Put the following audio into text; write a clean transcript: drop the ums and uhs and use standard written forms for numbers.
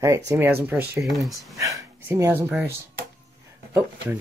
Alright, say meows and purrs to your humans. Say meows and purrs. Oh,